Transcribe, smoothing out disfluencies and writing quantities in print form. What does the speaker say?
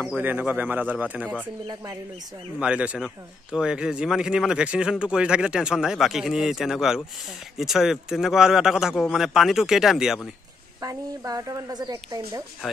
কৰিলে এনেকুৱা বেমাৰ আজাৰ বা তেনেকুৱা। ভেকচিনবিলাক মাৰি লৈছোঁ আমি। মাৰি লৈছে ন? তো যিমানখিনি মানে ভেকচিনেশ্যনটো কৰি থাকিলে টেনশ্যন নাই, বাকীখিনি তেনেকুৱা আৰু নিশ্চয় তেনেকুৱা। আৰু এটা কথা কওঁ, মানে পানীটো কেই টাইম দিয়ে আপুনি? পানী 12টামান বজাত এক টাইম দিওঁ। হয়।